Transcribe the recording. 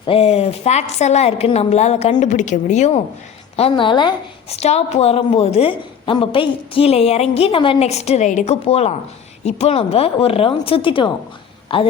Facts எல்லாம் இருக்குன்னு நம்மளால் கண்டுபிடிக்க முடியும். அதனால் ஸ்டாப் வரும்போது நம்ம போய் கீழே இறங்கி நம்ம நெக்ஸ்ட்டு ரைடுக்கு போகலாம். இப்போ நம்ம ஒரு ரவுண்ட் சுற்றிட்டோம். அது.